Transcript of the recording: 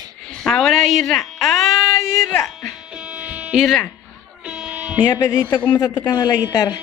Ahora Isra. ¡Ay, Isra! Isra. Mira Pedrito cómo está tocando la guitarra.